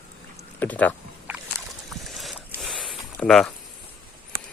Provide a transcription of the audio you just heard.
കിട്ടിട്ടാ, കണ്ടാ.